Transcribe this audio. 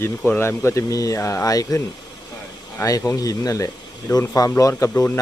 หินคนอะไรมันก็จะมีไอขึ้น ใช่ ไอของหินนั่นแหละ โดนความร้อนกับโดน